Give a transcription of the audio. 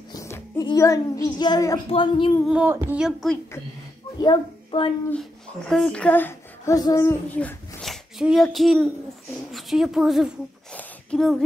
Я пані я пані кілька разів, що я положив, кинув.